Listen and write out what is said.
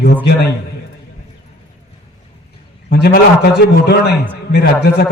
योग्य नाही. म्हणजे मला हाताचे बोट नाही, मी राज्याचा.